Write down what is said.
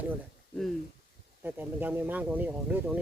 นู่นแหละ อืม แต่มันยังไม่ม้างตรงนี้ออกหรือตรงนี้